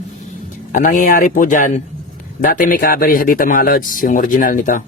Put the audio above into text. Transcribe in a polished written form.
Ang nangyayari po dyan, dati may cover siya dito mga lods, yung original nito.